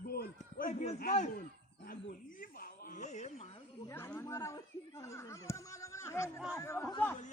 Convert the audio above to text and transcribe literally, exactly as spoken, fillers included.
গোল, ওই গোল, হ্যাঁ গোল, হ্যাঁ গোল। ই বাবা। এ মারা।